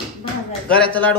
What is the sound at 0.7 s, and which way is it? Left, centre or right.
Speech, centre.